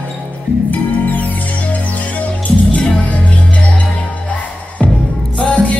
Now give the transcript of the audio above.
Fuck you.